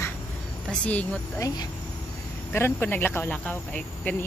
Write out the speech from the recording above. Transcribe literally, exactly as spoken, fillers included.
Pasingot ay. Karon ko naglakaw-lakaw kay gani.